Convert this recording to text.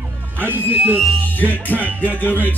I just hit the jackpot, got the right.